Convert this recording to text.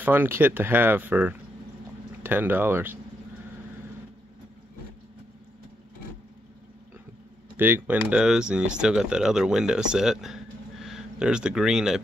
Fun kit to have for $10. Big windows, and you still got that other window set. There's the green I